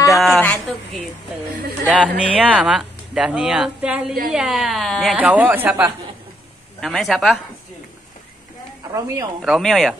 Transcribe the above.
Kirain tuh gitu. Dahnia, Mak. Dahnia. Oh, Dahlia. Ini yang cowok siapa? Namanya siapa? Romeo. Romeo ya?